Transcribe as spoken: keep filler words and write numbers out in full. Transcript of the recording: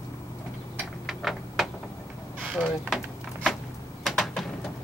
Hi.